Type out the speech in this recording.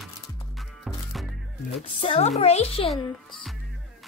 Let's see. Celebrations.